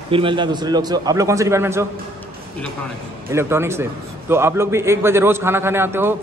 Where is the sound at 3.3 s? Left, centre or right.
Centre.